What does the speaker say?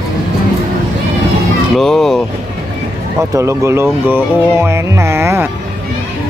Loh, padha longgo-longgo. Oh, enak.